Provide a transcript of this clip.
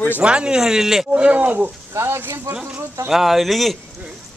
Wani halile. Cada quien por su ruta. Ah, ligi.